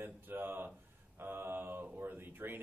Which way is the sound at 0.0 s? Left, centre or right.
Right.